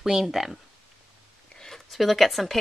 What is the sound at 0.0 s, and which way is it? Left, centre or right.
Speech, centre.